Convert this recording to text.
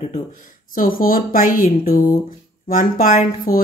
2. So 4 pi into 1.4.